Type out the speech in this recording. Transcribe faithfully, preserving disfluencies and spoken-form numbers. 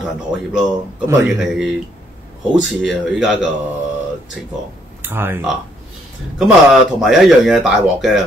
同人妥協咯。咁啊，亦係好似佢依家個情況係啊。咁啊，同埋一樣嘢大鑊嘅。